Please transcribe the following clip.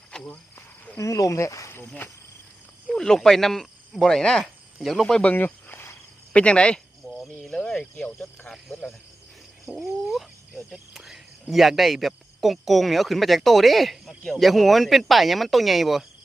โอ้ย ลมแท้ ลมแฮะ ลงไปนำบ่ได้นะ อยากลงไปเบิ่งอยู่ เป็นจังได บ่มีเลย เกี่ยวจนขาดเบิดแล้วนะ โอ้ เกี่ยวจน อยากได้แบบโกงๆ เนี่ย เอาขึ้นมาจากโตเด้ มาเกี่ยว อยากฮู้ว่ามันเป็นปลาหยัง มันโตใหญ่บ่